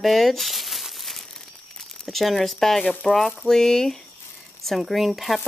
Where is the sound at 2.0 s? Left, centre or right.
Centre.